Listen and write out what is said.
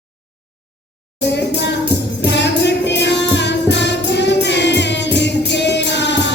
پرگٹیا سب میں لکھیا۔